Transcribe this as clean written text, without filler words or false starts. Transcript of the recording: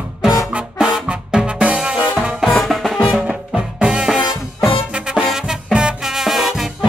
(no speech)